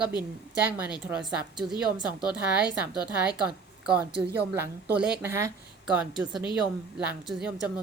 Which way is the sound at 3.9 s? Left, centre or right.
Centre.